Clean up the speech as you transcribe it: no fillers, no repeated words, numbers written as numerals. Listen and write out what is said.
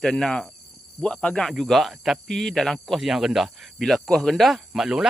Kita nak buat pagar juga, tapi dalam kos yang rendah. Bila kos rendah, maklumlah.